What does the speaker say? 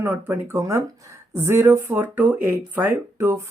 Note பண்ணிக்கோங்க. 0428524.